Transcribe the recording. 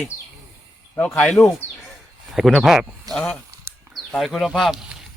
เราขายลูก ขายคุณภาพ เออขายคุณภาพ